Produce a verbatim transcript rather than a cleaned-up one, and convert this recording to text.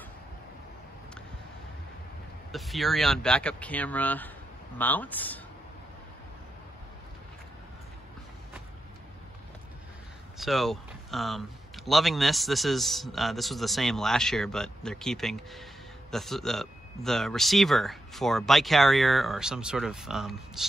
The Furrion backup camera mounts. So, um, loving this. This is uh, this was the same last year, but they're keeping the th the, the receiver for bike carrier or some sort of um,